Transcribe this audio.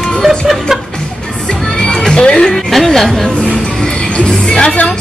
Ano lasa? Lasang